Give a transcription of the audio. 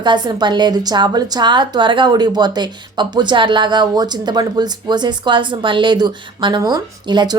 ఉడకాల్సిన పని లేదు. చేపలు చాలా త్వరగా ఉడికిపోతాయి. పప్పు చారులాగా ఓ చింతపండు పులుసు పోసేసుకోవాల్సిన పని లేదు. మనము ఇలా.